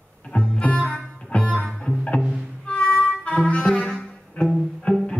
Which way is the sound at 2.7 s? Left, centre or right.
Left.